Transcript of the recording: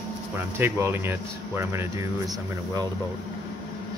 When I'm TIG welding it, what I'm going to do is I'm going to weld about